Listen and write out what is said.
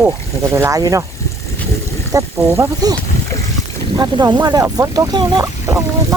นี่ก็ได้หลายอยู่เนาะ แต่ปูมาพี่ พาพี่น้องเมื่อแล้วฝนตกแห้งแล้วลงมา